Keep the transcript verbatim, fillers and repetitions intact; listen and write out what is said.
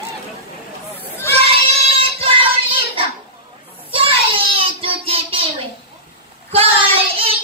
Swali twauliza, swali tujibiwe. Call.